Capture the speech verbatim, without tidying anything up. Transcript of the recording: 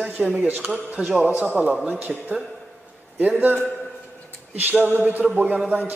Kemaga chiqib tijorat safarlari bilan ketdi. Endi ishlarini bitirib bo'lganidan.